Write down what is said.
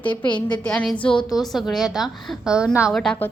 ते पेन देते आणि जो तो सगळे आता नावं टाकत.